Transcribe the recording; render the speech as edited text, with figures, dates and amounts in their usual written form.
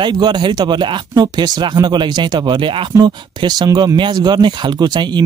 Type गर्दाखेरि तपाईहरुले आफ्नो फेस राख्नको लागि चाहिँ तपाईहरुले आफ्नो फेससँग म्याच गर्ने खालको चाहिँ।